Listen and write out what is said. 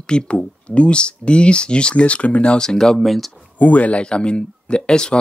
People, these useless criminals in government who were like, I mean, the